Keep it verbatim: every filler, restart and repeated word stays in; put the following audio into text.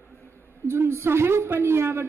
जुन सहयोग पनि यहाँबाट।